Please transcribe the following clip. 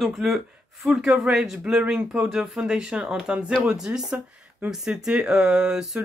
Donc le Full Coverage Blurring Powder Foundation en teinte 010. Donc c'était celui.